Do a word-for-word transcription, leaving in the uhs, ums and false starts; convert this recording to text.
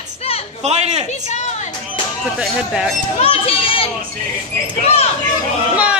Fight it! Keep going. Put that head back. Come on, Tegan. Come on. Come on.